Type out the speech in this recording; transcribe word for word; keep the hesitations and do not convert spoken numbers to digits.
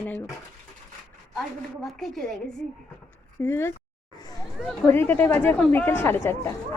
অল্পটুকু ভাত খেয়ে চলে গেছি। ঘড়ির কাঁটায় বাজে এখন বিকেল সাড়ে চারটা।